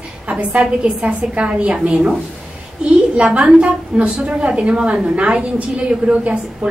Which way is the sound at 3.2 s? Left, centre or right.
Right.